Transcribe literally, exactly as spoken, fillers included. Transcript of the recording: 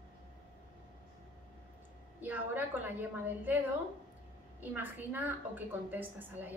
Y ahora con la yema del dedo, imagina o que contestas a la